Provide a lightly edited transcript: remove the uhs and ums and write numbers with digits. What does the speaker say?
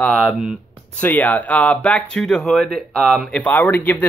So yeah, back to the hood. If I were to give this